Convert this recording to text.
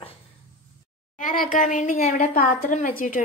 തയ്യാറാക്കാൻ വേണ്ടി ഞാൻ ഇവിടെ പാത്രം വെച്ചിട്ടുണ്ട്.